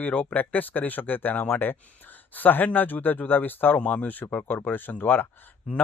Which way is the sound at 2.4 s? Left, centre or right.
Left.